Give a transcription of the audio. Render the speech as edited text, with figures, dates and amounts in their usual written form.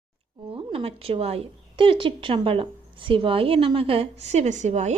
ஓம் நமச்சிவாய. திருச்சிற்றம்பலம். சிவாய நமக. சிவசிவாய.